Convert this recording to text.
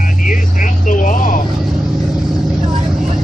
Used up the wall.